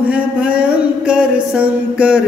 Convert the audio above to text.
है भयंकर शंकर।